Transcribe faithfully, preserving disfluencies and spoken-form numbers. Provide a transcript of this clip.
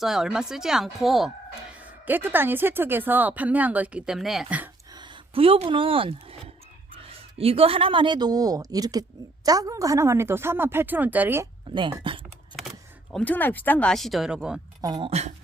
얼마 쓰지 않고 깨끗하게 세척해서 판매한 것이기 때문에 부여부는 이거 하나만 해도, 이렇게 작은 거 하나만 해도 사만 팔천 원짜리? 네. 엄청나게 비싼 거 아시죠, 여러분? 어.